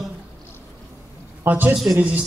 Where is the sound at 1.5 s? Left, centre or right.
Right.